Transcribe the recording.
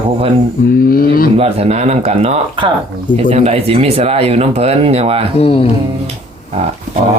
ผู้เพิ่น มีบุญวาสนานำกันเนาะ ครับ เฮ็ดจังใดสิมีศาลาอยู่นำเพิ่นยังว่า ขอ